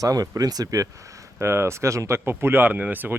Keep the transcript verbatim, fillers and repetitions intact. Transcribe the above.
Саме, в принципі, е, скажімо так, популярний на сьогодні.